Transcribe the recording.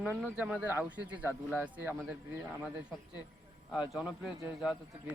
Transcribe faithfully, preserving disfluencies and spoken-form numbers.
অন্যান্য যে আমাদের আউশের যে জাতগুলো আছে, আমাদের আমাদের সবচেয়ে জনপ্রিয় যে জাত হচ্ছে।